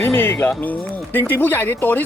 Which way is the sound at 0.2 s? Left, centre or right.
Left.